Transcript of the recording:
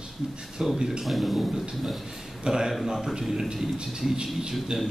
That would be to claim a little bit too much. But I have an opportunity to teach each of them.